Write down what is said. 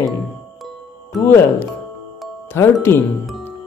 12, 13.